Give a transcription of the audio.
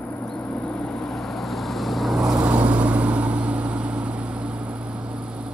(no speech)